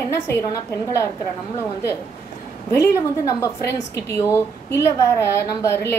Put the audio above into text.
என்ன செய்கிறோன்னா, பெண்களாக இருக்கிற நம்மளும் வந்து வெளியில் வந்து நம்ம ஃப்ரெண்ட்ஸ் கிட்டேயோ இல்லை வேறு நம்ம.